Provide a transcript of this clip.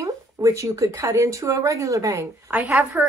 which you could cut into a regular bang. I have her